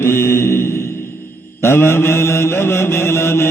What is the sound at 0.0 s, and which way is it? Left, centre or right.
Mantra, left.